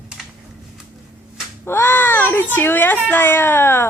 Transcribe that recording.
와, 우리 지우였어요.